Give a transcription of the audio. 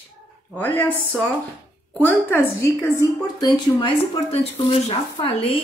Olha só quantas dicas importantes. O mais importante, como eu já falei,